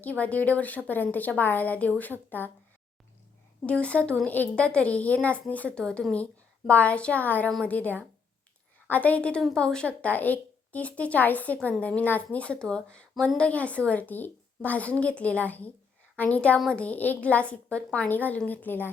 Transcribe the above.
किंवा 1.5 वर्षापर्यंतच्या बाळाला देऊ शकता. दिवसातून एकदा तरी हे नाचणी सत्व तुम्ही बाळाच्या आहारामध्ये द्या. आता इथे तुम्ही पाहू शकता, एक 30 ते 40 सेकंद मी नाचणी सत्व मंद गॅसवरती भाजून घेतलेलं आहे आणि त्यामध्ये एक ग्लास इतपत पाणी घालून घेतलेलं आहे.